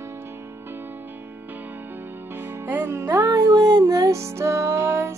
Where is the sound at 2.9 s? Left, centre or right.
Right.